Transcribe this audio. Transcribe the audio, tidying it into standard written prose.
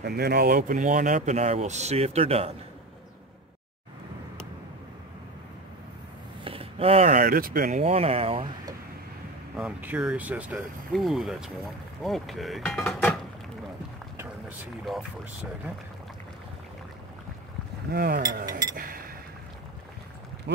And then I'll open one up and I will see if they're done. All right, it's been 1 hour. I'm curious as to, ooh, that's warm. Okay. I'm gonna turn this heat off for a second. All right.